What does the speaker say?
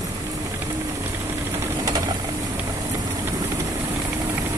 (no speech)